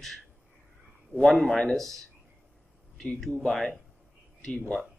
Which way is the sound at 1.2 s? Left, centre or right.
Centre.